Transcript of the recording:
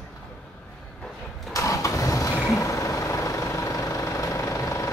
(no speech)